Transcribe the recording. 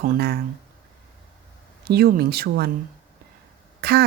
ของนาง ยู่หมิงชวน ข้า